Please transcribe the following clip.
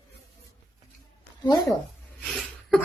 What?